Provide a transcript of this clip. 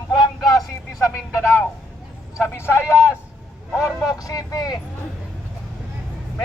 Zamboanga City sa Mindanao. Sa Visayas, Ormoc City.